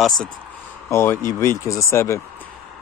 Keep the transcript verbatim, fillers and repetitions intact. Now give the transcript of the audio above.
Rasad, ovaj, i biljke za sebe.